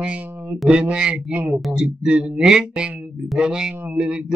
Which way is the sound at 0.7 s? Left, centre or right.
Centre.